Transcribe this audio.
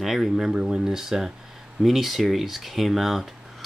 I remember when this miniseries came out.